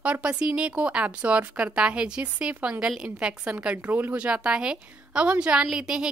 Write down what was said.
और पसीने को एब्जॉर्ब करता है, जिससे fungal infection control हो जाता है। अब हम जान लेते हैं।